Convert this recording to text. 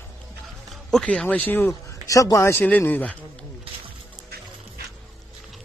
Ok, àwọn ẹṣin yóò ṣẹ́gun àwọn ẹṣin lẹ́nu ibà.